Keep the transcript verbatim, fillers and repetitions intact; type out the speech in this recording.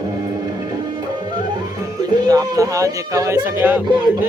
तर आपला हा देखावा आहे सगळ्या.